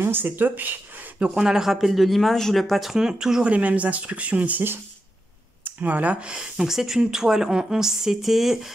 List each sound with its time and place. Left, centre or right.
0.0 s speech: right
1.2 s speech: centre
3.4 s speech: right; by 8.5 s centre